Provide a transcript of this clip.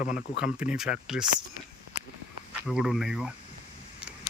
మనకు company factories అవి కూడా ఉన్నాయి.